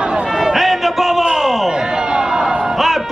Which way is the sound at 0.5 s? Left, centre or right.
Centre.